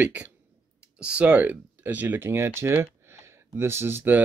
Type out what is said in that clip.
So, as you're looking at here, this is the